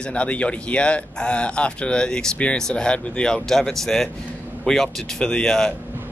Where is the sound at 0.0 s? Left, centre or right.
Left.